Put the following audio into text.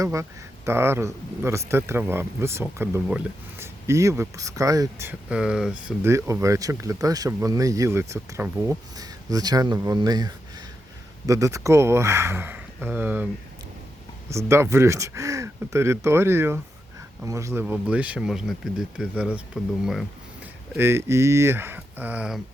Та росте трава, висока доволі. І випускають сюди овечок для того, щоб вони їли цю траву. Звичайно, вони додатково здабрюють територію, а можливо, ближче можна підійти, зараз подумаю. І